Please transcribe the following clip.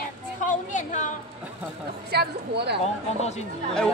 超念他，虾子是活的。工作性质。哎。